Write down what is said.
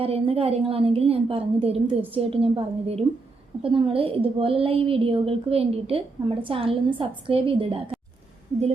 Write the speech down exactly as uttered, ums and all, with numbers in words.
അറിയുന്ന കാര്യങ്ങളാണെങ്കിൽ ഞാൻ പറഞ്ഞു തരും, തീർച്ചയായിട്ടും ഞാൻ പറഞ്ഞു തരും. അപ്പോൾ നമ്മൾ ഇതുപോലുള്ള ഈ വീഡിയോകൾക്ക് വേണ്ടിയിട്ട് നമ്മുടെ ചാനലൊന്ന് സബ്സ്ക്രൈബ് ചെയ്തിടുക. ഇതിൽ.